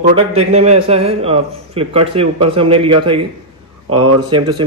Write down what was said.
Product देखने में ऐसा है, फ्लिपकार्ट से ऊपर से हमने लिया था ये, और same to same.